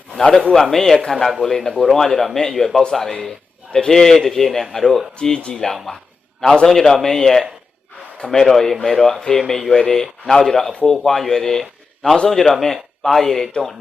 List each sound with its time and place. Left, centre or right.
0.2 s a man's voice: centre
5.4 s speech: centre
5.7 s a man's voice: centre
8.2 s a man's voice: centre
9.7 s speech: centre
10.4 s a man's voice: centre